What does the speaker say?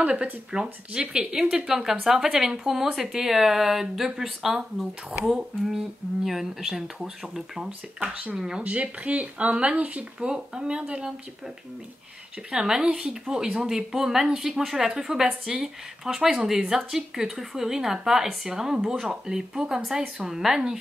De petites plantes. J'ai pris une petite plante comme ça. En fait il y avait une promo, c'était 2 plus 1, donc trop mignonne. J'aime trop ce genre de plante, c'est archi mignon. J'ai pris un magnifique pot. Ah merde, elle est un petit peu abîmée. J'ai pris un magnifique pot, ils ont des pots magnifiques. Moi je suis à la Truffaut Bastille. Franchement ils ont des articles que Truffaut Évry n'a pas et c'est vraiment beau. Genre les pots comme ça ils sont magnifiques.